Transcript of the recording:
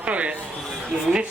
रे।